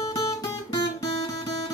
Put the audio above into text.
(no speech)